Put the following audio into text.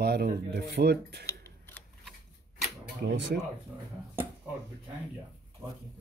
Bottle the foot. Close it. Oh, behind you.